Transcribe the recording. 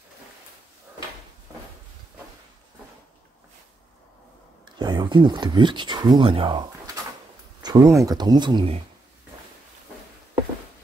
야, 여기는 근데 왜 이렇게 조용하냐? 조용하니까 더 무섭네.